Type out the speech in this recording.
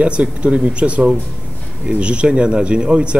Jacek, który mi przesłał życzenia na Dzień Ojca.